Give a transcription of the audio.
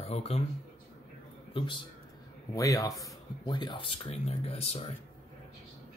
Hokom. Oops. Way off screen there, guys. Sorry.